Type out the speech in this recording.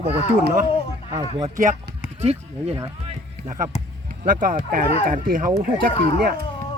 บอกว่าจุนเนาะ หัวเกียกจิกอย่างนี้นะครับ แล้วก็การที่เขาหู้จักตีนเนี่ย